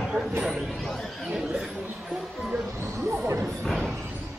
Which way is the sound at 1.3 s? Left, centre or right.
Centre.